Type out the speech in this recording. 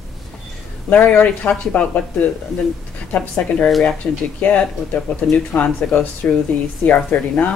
Larry already talked to you about what the type of secondary reactions you get with the neutrons that goes through the CR39.